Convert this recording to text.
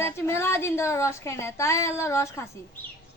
মেলা দিন ধরে রস খাই না, তাই আল্লাহ রস খাসি।